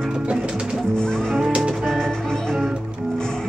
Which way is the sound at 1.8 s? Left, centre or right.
Centre.